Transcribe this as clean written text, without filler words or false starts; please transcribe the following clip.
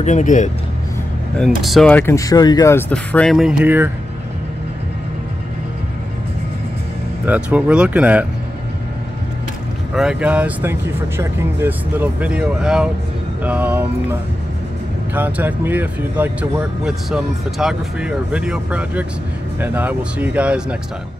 Gonna get. And so I can show you guys the framing here. That's what we're looking at. All right guys, thank you for checking this little video out. Contact me if you'd like to work with some photography or video projects, and I will see you guys next time.